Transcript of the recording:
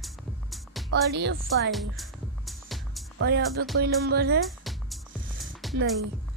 और ये 5। और यहाँ पे कोई नंबर है नहीं।